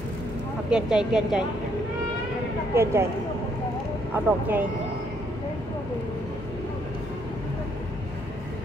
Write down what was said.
เอาเปลี่ยนใจ เปลี่ยนใจ เปลี่ยนใจ เอาดอกใหญ่